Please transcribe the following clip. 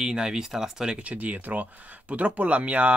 E vista la storia che c'è dietro, purtroppo la mia